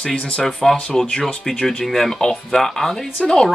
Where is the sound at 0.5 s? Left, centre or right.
Centre.